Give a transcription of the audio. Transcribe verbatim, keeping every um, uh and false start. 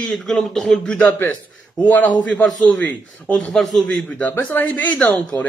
تقول لهم تدخلوا لبودابست، هو راهو في Varsovie، entre Varsovie بودابست راهي بعيدة encore.